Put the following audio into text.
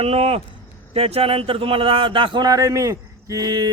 त्याच्यानंतर तुम्हाला दाखवणार आहे मी की.